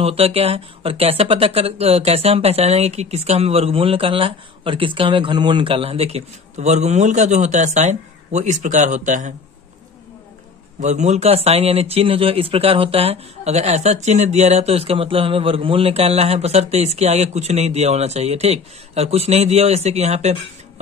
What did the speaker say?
होता क्या है और कैसे हम पहचानेंगे कि किसका हमें वर्गमूल निकालना है और किसका हमें घनमूल निकालना है। देखिए, तो वर्गमूल का जो होता है साइन वो इस प्रकार होता है। वर्गमूल का साइन यानी चिन्ह जो है इस प्रकार होता है। अगर ऐसा चिन्ह दिया रहा तो इसका मतलब हमें वर्गमूल निकालना है, बशर्ते इसके आगे कुछ नहीं दिया होना चाहिए, ठीक। अगर कुछ नहीं दिया हो, जैसे कि यहाँ पे